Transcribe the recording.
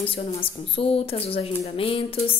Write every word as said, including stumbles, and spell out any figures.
Funcionam as consultas, os agendamentos.